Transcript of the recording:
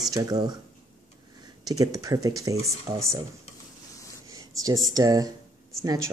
Struggle to get the perfect face also. It's just, it's natural.